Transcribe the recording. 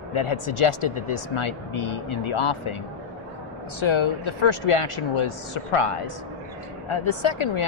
That had suggested that this might be in the offing. So the first reaction was surprise. The second reaction